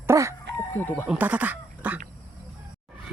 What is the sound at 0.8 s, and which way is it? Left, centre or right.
Speech, left.